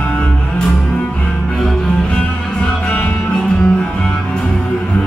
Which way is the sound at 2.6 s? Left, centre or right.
Left.